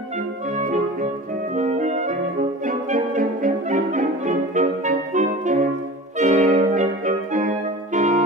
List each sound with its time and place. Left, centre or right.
1.5 s music: right